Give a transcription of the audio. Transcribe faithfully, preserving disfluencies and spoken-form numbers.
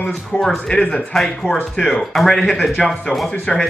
On this course, it is a tight course too. I'm ready to hit the jump, so once we start hitting